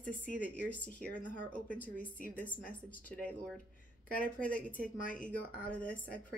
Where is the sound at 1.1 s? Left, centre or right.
Left.